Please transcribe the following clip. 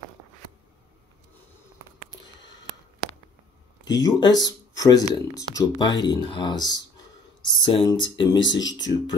The US President Joe Biden has sent a message to